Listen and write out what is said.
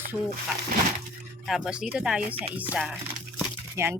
Sukat. Tapos, dito tayo sa isa. Yan.